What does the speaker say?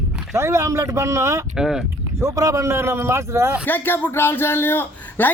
சைவ ஆம்லெட் பண்ணோம், சூப்பராக பண்ணார் நம்ம master. KK food travel சேனலையும்.